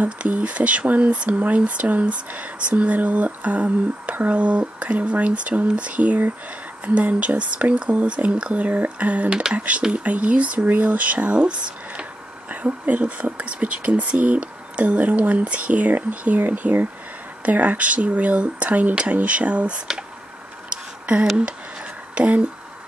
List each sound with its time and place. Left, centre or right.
0.0 s speech: right
22.1 s speech: right